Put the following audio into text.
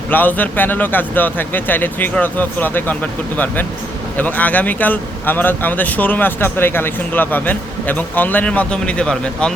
ব্লাউজের প্যানেলও কাজ দেওয়া থাকবে, চাইলে থ্রি কোয়ার্টার অথবা ফুল হাতে কনভার্ট করতে পারবেন। এবং আগামীকাল আমরা আমাদের শোরুমে আসলে আপনারা এই কালেকশনগুলো পাবেন এবং অনলাইনের মাধ্যমে নিতে পারবেন।